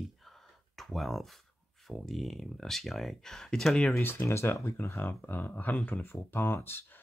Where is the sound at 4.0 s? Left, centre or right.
Left.